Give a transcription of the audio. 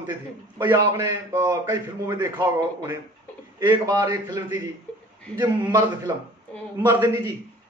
थे। भाई आपने कई फिल्मों में देखा होगा उन्हें। एक बार एक फिल्म थी जी, मर्द फिल्म, मर्द नहीं जी।